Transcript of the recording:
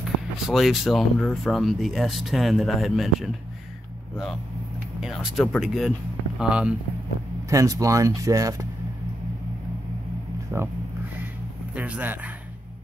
Slave cylinder from the S10 that I had mentioned. So, you know, still pretty good. 10 spline shaft. So, there's that.